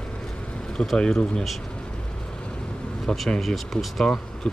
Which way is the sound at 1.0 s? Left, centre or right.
Centre.